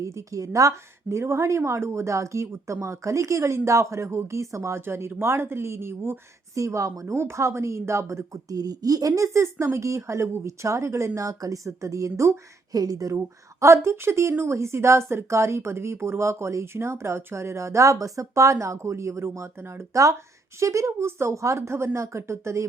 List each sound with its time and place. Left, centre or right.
0.0 s a woman's voice: right
7.1 s a woman's voice: right
12.7 s speech: right
13.1 s a woman's voice: right